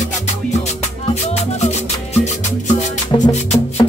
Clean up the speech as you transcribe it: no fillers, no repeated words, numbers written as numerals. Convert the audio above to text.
Capullo. A todos los quiero igual.